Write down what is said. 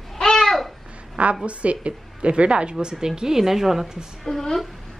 Eu! Ah, você... É verdade, você tem que ir, né, Jonatas? Uhum.